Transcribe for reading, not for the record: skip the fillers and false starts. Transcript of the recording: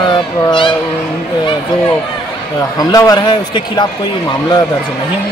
जो हमलावर है उसके खिलाफ कोई मामला दर्ज नहीं।